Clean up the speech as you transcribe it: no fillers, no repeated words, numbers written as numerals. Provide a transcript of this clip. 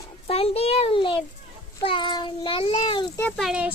పండియే ఉన్నాయి, నల్లే ఉంటే పడేసి.